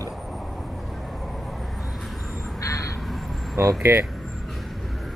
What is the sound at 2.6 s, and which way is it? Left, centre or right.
Vehicle, left.